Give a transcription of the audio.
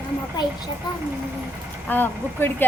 നമ്മ പൈസ തന്നു. ആ ബുക്ക് മേടിക്കാൻ.